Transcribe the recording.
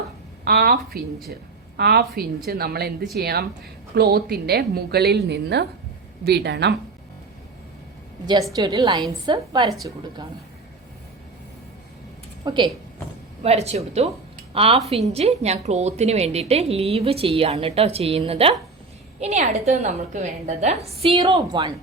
Half inch, half inch നമ്മൾ എന്ത് ചെയ്യണം? ക്ലോത്തിന്റെ മുകളിൽ നിന്ന് വിടണം. ജസ്റ്റ് ഒരു ലൈൻസ് വരച്ചു കൊടുക്കുകയാണ്. ഓക്കെ, വരച്ചു കൊടുത്തു. ഹാഫ് ഇഞ്ച് ഞാൻ ക്ലോത്തിന് വേണ്ടിയിട്ട് ലീവ് ചെയ്യുകയാണ് കേട്ടോ ചെയ്യുന്നത്. ഇനി അടുത്തത് നമ്മൾക്ക് വേണ്ടത് 0 1.